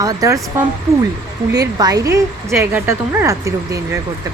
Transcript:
Others from পুলের বাইরে জায়গাটা তোমরা রাত্রির অবধি এনজয় করতে।